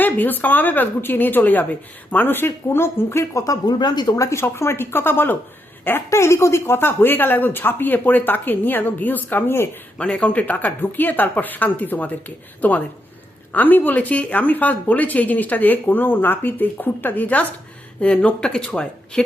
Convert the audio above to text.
Views কামাবে, ব্যাস গুছিয়ে নিয়ে চলে যাবে। মানুষের কোনো মুখের কথা ভুলভ্রান্তি, তোমরা কি সবসময় ঠিক কথা বলো? একটা এদিক ওদিক কথা হয়ে গেল একদম ঝাঁপিয়ে পড়ে তাকে নিয়ে একদম ভিউজ কামিয়ে মানে অ্যাকাউন্টে টাকা ঢুকিয়ে তারপর শান্তি তোমাদের। আমি বলেছি, আমি ফার্স্ট বলেছি এই জিনিসটা যে কোনো নাপিত এই খুঁটটা দিয়ে জাস্ট নখটাকে ছোঁয়ায়।